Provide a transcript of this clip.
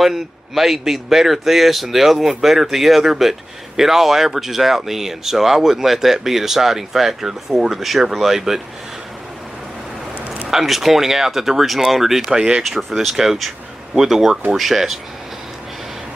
One may be better at this and the other one's better at the other, but it all averages out in the end. So I wouldn't let that be a deciding factor, the Ford or the Chevrolet, but I'm just pointing out that the original owner did pay extra for this coach with the Workhorse chassis.